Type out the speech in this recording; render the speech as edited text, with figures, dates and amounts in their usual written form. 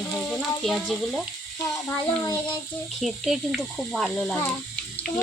হয়েছে না পেঁয়াজিগুলো? হ্যাঁ, ভালো হয়ে গেছে। খেতে কিন্তু খুব ভালো লাগে। হ্যাঁ।